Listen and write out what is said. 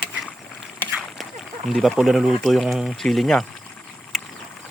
Hindi pa po naluluto yung sili niya.